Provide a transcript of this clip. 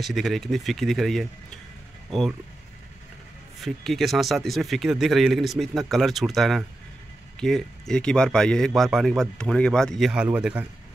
कैसी दिख रही है, कितनी फीकी दिख रही है। और फिक्की के साथ साथ इसमें फिक्की तो दिख रही है, लेकिन इसमें इतना कलर छूटता है ना कि एक ही बार पाई है, एक बार पाने के बाद धोने के बाद ये हाल हुआ देखा।